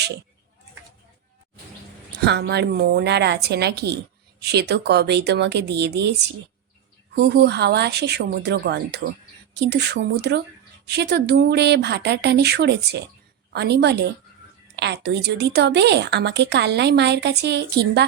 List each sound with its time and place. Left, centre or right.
2.2 s a woman's voice: right